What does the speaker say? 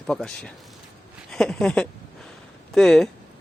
Pokaż się. Ty.